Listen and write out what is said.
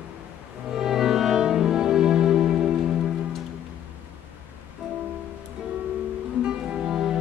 (no speech)